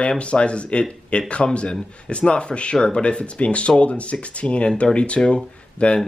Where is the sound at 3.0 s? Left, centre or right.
Left.